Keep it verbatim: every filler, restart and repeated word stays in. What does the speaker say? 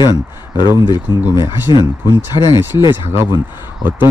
여러분들이 궁금해 하시는 본 차량의 실내 작업은 어떤